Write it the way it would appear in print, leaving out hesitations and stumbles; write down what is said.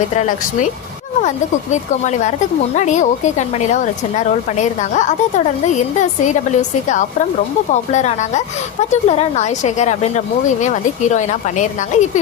பவித்ரா லக்ஷ்மி. இவங்க வந்து cook with கோமாளி வரதுக்கு முன்னாடியே ஓகே கண்மணியில் ஒரு சின்ன ரோல் பண்ணியிருந்தாங்க. அதை தொடர்ந்து இந்த CWCக்கு அப்புறம் ரொம்ப பாப்புலர் ஆனாங்க. பர்டிகுலராக நாய்சேகர் அப்படின்ற மூவியுமே வந்து ஹீரோயினாக பண்ணியிருந்தாங்க. இப்போ